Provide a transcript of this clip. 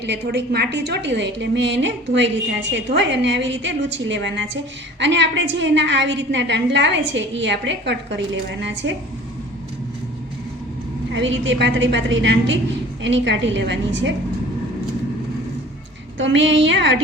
એટલે થોડીક માટી ચોટી હોય એટલે મેં એને ધોઈ લીધા છે. ધોઈ અને આવી રીતે લૂછી લેવાના છે અને આપણે જે એના આવી રીતના દાંડલા આવે છે એ આપણે કટ કરી લેવાના છે. આવી રીતે પાતળી પાતળી દાંડલી એની કાઢી લેવાની છે. તો મેં અહીંયા